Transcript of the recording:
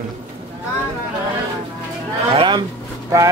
Param.